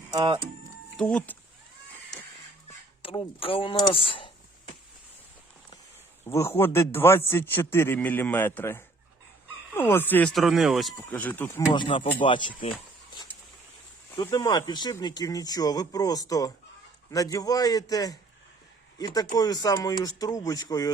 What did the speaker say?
А тут трубка у нас виходить 24 мм. Ну, от з цієї сторони ось покажи, тут можна побачити. Тут немає підшипників, нічого, ви просто надіваєте і такою самою ж трубочкою.